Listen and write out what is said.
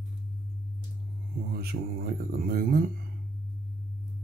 Wires are all right at the moment.